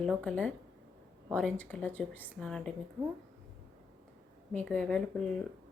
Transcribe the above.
Yellow colour, orange colour చూపిస్తున్నానండి మీకు. Available.